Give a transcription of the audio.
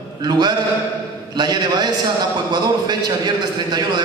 Lugar, La Y de Baeza, Napo, Ecuador. Fecha, viernes 31 de